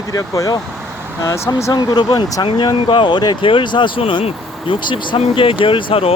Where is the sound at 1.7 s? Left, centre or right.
Left.